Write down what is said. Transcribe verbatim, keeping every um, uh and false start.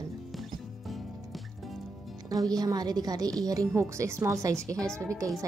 अब ये हमारे दिखा रहे earring hooks small size के हैं, इसमें भी कई सारे।